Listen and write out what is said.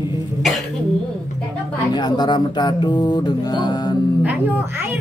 Ini antara Metatu dengan.